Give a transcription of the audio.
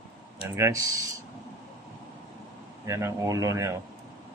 Yan guys. Yan ang ulo niya, oh.